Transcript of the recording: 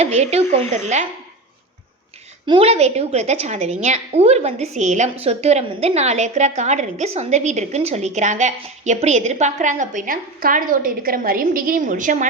வேட்டூர் கவுண்டரில் மூல வேட்டுவ குலத்தை சார்ந்தவங்க. ஊர் வந்து சேலம். சொத்துரம் வந்து 4 ஏக்கரா காடு இருக்குது, சொந்த வீடு இருக்குன்னு சொல்லிக்கிறாங்க. எப்படி எதிர்பார்க்குறாங்க அப்படின்னா காடு தோட்டம் இருக்கிற மாதிரியும் டிகிரி முடிச்ச.